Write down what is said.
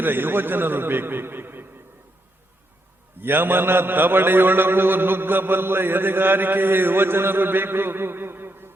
ಯುವಜನರು ಬೇಕು. ಯಮನ ದವಡೆಯೊಳಗೂ ನುಗ್ಗಬಲ್ಲ ಎದೆಗಾರಿಕೆಯ ಯುವಜನರು ಬೇಕು.